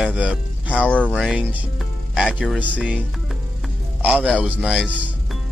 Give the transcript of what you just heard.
The power, range, accuracy, all that was nice.